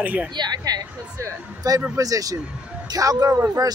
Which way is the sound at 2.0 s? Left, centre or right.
Right.